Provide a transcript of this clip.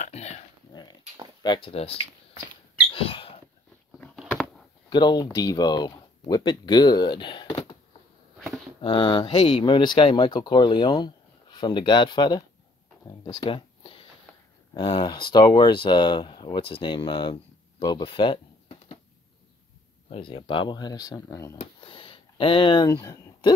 All right, back to this. Good old Devo. Whip it good. Hey, remember this guy, Michael Corleone from The Godfather? This guy. Star Wars, what's his name? Boba Fett. What is he, a bobblehead or something? I don't know. And this